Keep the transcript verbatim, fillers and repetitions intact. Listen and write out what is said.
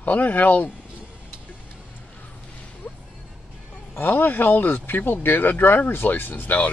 How the hell, how the hell does people get a driver's license nowadays?